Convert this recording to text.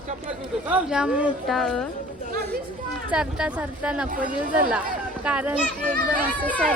जाम मोठा. चढता चढता नको जीव झाला, कारण की एकदम असं.